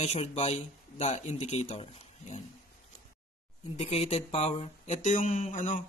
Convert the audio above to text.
Measured by the indicator. Yan. Indicated power. Ito yung ano,